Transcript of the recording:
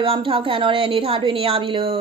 ပါမထောက်ခံတော့တဲ့အနေအထားတွေ့နေရပြီလို့။